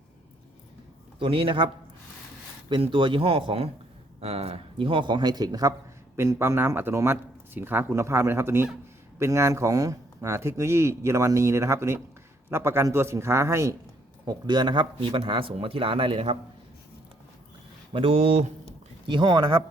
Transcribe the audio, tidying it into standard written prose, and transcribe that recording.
ตัวนี้นะครับ เป็นตัวยี่ห้อของไฮเทคนะครับ เป็นปั๊มน้ำอัตโนมัติสินค้าคุณภาพเลยนะครับ ตัวนี้เป็นงานของเทคโนโลยีเยอรมนีเลยนะครับ ตัวนี้ รับประกันตัวสินค้าให้ 6 เดือนนะครับ มีปัญหาส่งมาที่ร้านได้เลยนะครับ มาดู ยี่ห้อนะครับ